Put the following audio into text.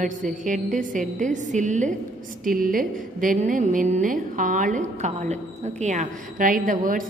Head, said, sill, still, then, men, hall, call. ஓகேயா? Write the words.